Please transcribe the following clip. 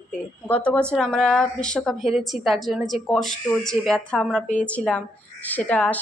গত বছর আমরা বিশ্বকাপ হেরেছি, তার জন্য যে কষ্ট, যে ব্যথা আমরা পেয়েছিলাম, সেটা।